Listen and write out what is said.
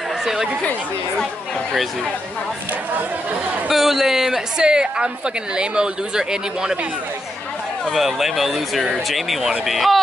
Say it like you're crazy. I'm crazy. Boo lame. Say I'm fucking lame-o loser Andy wannabe. I'm a lame-o loser Jamie wannabe.